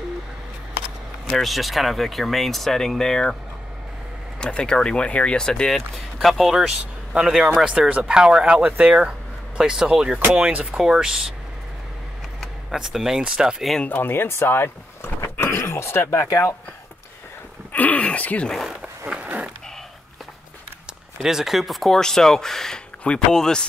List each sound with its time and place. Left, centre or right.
1.3 s speech: centre
4.4 s speech: centre
12.4 s speech: centre
13.8 s speech: left
17.7 s speech: left
18.8 s skateboard: centre
19.2 s skateboard: right
21.2 s speech: centre